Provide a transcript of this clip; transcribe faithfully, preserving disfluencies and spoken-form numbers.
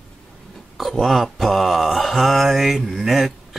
Quapaw High Neck.